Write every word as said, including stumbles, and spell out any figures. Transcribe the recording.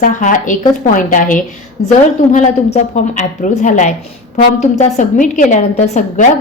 हा एकच पॉईंट आहे. जर तुम्हाला तुमचा फॉर्म अप्रूव्ह झाला आहे, फॉर्म तुमचा सबमिट केल्यानंतर सगळ्या.